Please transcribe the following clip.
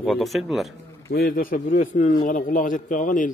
Калат окшойт булар. Бул жерде ошо бирөөсүнүн гана кулагы жетпей калган эл.